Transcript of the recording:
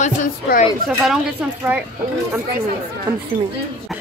Want some Sprite. So if I don't get some Sprite, I'm suing. I'm suing.